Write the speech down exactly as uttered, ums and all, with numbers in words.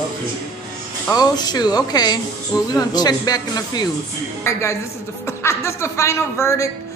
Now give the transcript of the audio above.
Oh shoot, okay. Well, we're gonna check back in a few. All right, guys, this is the this is the final verdict.